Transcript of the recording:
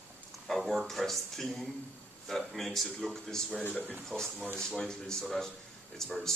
A WordPress theme that makes it look this way, that we customize slightly so that it's very